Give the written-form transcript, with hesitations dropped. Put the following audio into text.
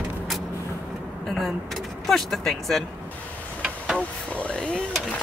And then push the things in. Hopefully we